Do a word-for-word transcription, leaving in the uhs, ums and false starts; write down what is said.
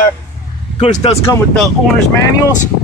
Of course, it does come with the owner's manuals.